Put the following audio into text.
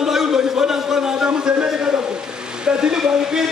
Lọ ìlú òyìnbó náà kọ́ náà dámú ṣe medical doctor. Bẹ̀tí nípa wípé.